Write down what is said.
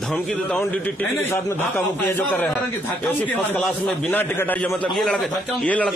धमकी देता हूँ ड्यूटी टीटी के साथ में धक्का मुक्की है जो कर रहे हैं। ऐसी फर्स्ट क्लास में बिना टिकट है, मतलब ये लड़का।